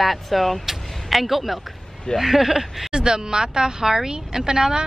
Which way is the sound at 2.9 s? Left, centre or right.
Right.